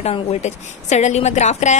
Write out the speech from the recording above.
Down voltage. Suddenly میں گراف کرایا۔